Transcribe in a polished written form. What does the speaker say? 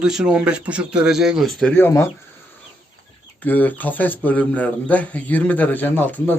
Için 15,5 dereceye gösteriyor ama kafes bölümlerinde 20 derecenin altında.